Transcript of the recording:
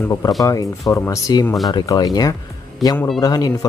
Beberapa informasi menarik lainnya yang mudah-mudahan.